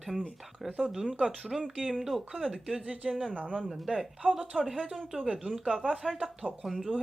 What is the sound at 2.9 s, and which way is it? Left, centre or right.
Speech, right.